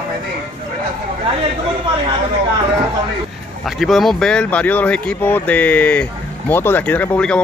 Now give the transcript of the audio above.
Aquí podemos ver varios de los equipos de motos de aquí de República.